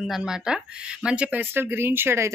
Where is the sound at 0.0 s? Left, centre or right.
Centre.